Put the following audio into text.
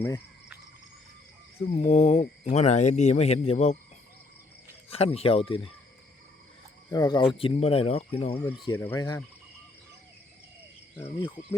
นี่ ซุมหมู่หัวหน้าเอ็ดดี้มาเห็นจะบ่คันแข้วตินี่ แต่ว่าก็เอากินบ่ได้ดอกพี่น้อง มันเป็นเขตอภัยทาน มี